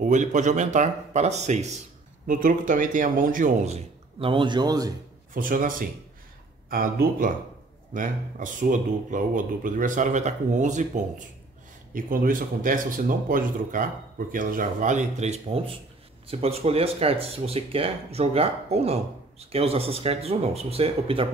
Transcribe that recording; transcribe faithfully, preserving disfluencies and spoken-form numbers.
Ou ele pode aumentar para seis. No truco também tem a mão de onze. Na mão de onze funciona assim. A dupla, né, a sua dupla ou a dupla do adversário vai estar com onze pontos. E quando isso acontece, você não pode trocar, porque ela já vale três pontos. Você pode escolher as cartas, se você quer jogar ou não. Se quer usar essas cartas ou não. Se você optar